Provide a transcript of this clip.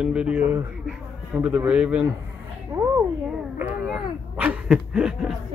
Video. Remember the Raven? Oh, yeah.